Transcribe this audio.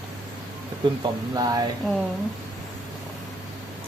กระตุ้นต่อมน้ำลาย อืม